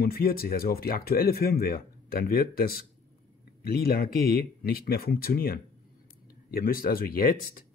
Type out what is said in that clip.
47, also auf die aktuelle Firmware, dann wird das lila G nicht mehr funktionieren. Ihr müsst also jetzt